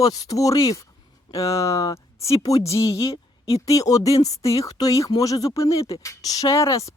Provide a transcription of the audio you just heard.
Створив ці події, і ти один з тих, хто їх може зупинити через.